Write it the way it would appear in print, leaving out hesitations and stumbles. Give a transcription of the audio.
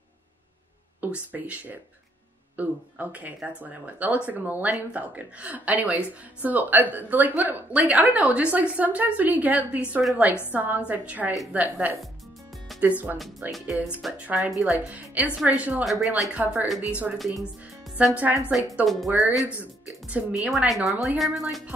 Oh, spaceship. Ooh, okay, that's what it was. That looks like a Millennium Falcon. Anyways, so like what, like I don't know, just like sometimes when you get these sort of like songs I've tried that this one like is, but try and be like inspirational or bring like comfort or these sort of things. Sometimes like the words to me when I normally hear them in like